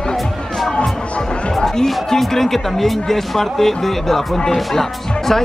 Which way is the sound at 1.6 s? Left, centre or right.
Centre.